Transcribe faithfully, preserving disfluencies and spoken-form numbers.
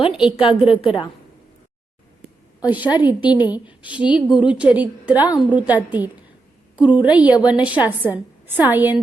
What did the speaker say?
मन एकाग्र करा. अशा रीतीने श्री गुरुचरित्रामृतातील क्रूर यवन शासन सायं.